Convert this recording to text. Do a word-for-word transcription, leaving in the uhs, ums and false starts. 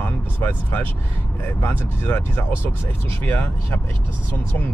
Das war jetzt falsch. Äh, Wahnsinn, dieser, dieser Ausdruck ist echt so schwer. Ich habe echt, das ist so ein Zungen.